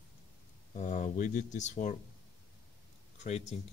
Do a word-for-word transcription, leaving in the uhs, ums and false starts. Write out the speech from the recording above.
Uh, we did this for creating.